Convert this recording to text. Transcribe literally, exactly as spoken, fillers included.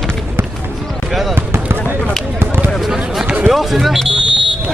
Yok.